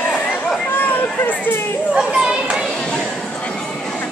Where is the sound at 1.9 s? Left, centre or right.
Centre.